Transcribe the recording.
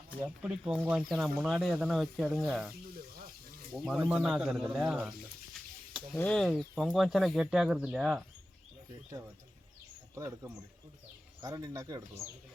எப்படி பொங்க வந்துச்சுன்னா முன்னாடி எதனா வச்சு எடுங்க. மண் மண் ஆக்குறது இல்லையா? ஏய், பொங்க வந்துச்சுன்னா கெட்டி ஆக்குறது இல்லையா? கெட்டாவது அப்போ தான் எடுக்க முடியும். கரண்டினாக்கா எடுக்கலாம்.